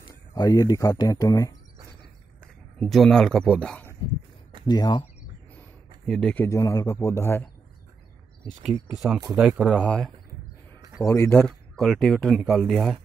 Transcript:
आइए दिखाते हैं तुम्हें जोनाल का पौधा। जी हाँ, ये देखिए जोनाल का पौधा है, इसकी किसान खुदाई कर रहा है और इधर कल्टीवेटर निकाल दिया है।